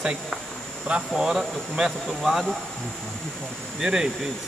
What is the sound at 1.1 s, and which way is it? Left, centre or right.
Speech, centre.